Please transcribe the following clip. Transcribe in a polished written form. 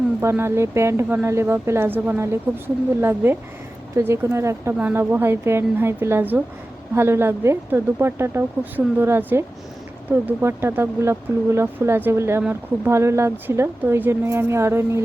বানালে, প্যান্ট বানালে বা প্লাজো বানালে খুব সুন্দর লাগবে। তো যে কোনো একটা বানাবো, high pant high palazzo, ভালো লাগবে। তো দুপাট্টাটাও খুব সুন্দর আছে। তো দুপাট্টাটা গোলাপ ফুল আছে বলে আমার খুব ভালো লাগছিল, তো ওই জন্যই আমি আরও নিলাম।